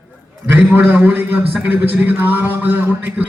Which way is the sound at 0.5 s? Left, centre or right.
Right.